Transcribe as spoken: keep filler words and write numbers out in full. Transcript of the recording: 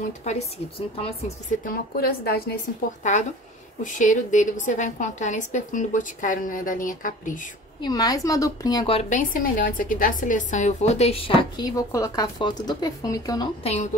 Muito parecidos. Então, assim, se você tem uma curiosidade nesse importado, o cheiro dele você vai encontrar nesse perfume do Boticário, né, da linha Capricho. E mais uma duplinha agora bem semelhantes aqui da seleção, eu vou deixar aqui e vou colocar a foto do perfume que eu não tenho do